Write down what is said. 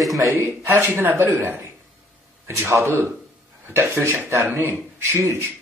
Etməyi hər şeydən əvvəl öyrənirik. Cihadı, təkfir şərtlərini, şirk.